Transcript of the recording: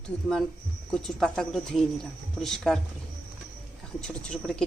দুধমান কচুর পাতাগুলো ধুয়ে নিলাম পরিষ্কার করে। এখন ছোটো ছোটো করে কেটে।